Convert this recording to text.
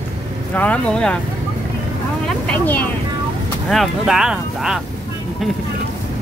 Ngon lắm luôn đó nha. Ngon lắm cả nhà. Thấy không? Nó đá nè, đã.